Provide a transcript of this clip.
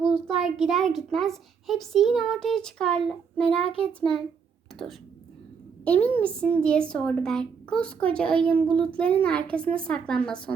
Bulutlar gider gitmez hepsi yine ortaya çıkar, merak etme. Dur. Emin misin diye sordu Berk. Koskoca ayın bulutların arkasına saklanması.